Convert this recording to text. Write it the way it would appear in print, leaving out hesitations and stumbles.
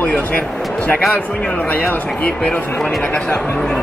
Podido ser. Se acaba el sueño de los Rayados aquí, pero se pueden ir a casa muy, muy